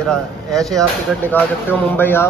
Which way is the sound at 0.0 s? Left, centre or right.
Centre.